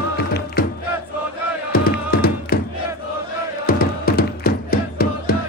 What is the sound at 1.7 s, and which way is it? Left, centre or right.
Music, left.